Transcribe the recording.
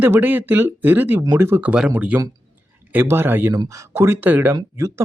இந்த விடயத்தில் இறுதி முடிவுக்கு வர முடியும். எவ்வாறாயினும் குறித்த இடம் யுத்த